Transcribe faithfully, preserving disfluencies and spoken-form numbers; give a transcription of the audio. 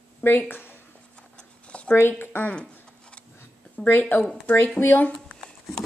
Brake, brake, um, brake, a brake wheel.